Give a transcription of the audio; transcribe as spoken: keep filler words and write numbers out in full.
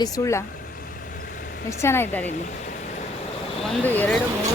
ಸುಳ್ಳ ಎಷ್ಟು ಜನ ಇದ್ದಾರೆ ಇಲ್ಲಿ? ಒಂದು, ಎರಡು, ಮೂರು.